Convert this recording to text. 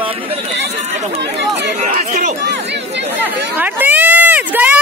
38 गया।